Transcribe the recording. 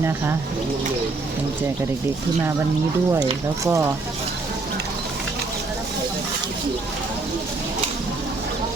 นะคะ แจกกับเด็กๆที่มาวันนี้ด้วย แล้วก็